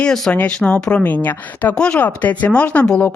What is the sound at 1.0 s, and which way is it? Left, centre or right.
Speech, left.